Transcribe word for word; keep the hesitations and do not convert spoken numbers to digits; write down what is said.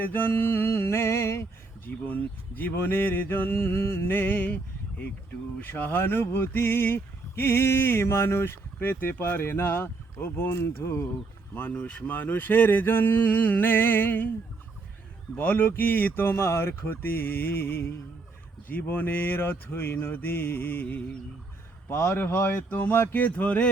জন্যে, জীবন জীবনের জন্যে একটু সহানুভূতি কি মানুষ পেতে পারে না? ও বন্ধু, মানুষ মানুষের জন্যে। বলো কি তোমার ক্ষতি? জীবনের অথৈ নদী পার হয় তোমাকে ধরে।